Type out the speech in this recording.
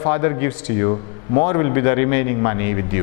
Father gives to you, more will be the remaining money with you.